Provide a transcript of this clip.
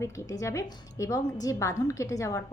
কেটে যাবে এবং যে বাঁধন কেটে যাওয়ার।